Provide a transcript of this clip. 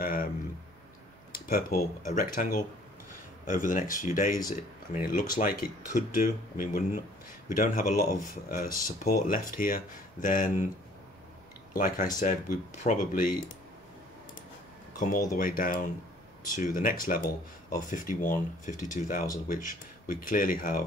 purple rectangle over the next few days, I mean, it looks like it could do. I mean, we don't have a lot of support left here. Then, like I said, we probably come all the way down to the next level of 51, 52,000, which we clearly have.